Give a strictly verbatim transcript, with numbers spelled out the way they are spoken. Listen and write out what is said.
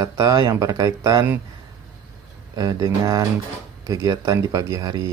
Kata yang berkaitan eh, dengan kegiatan di pagi hari.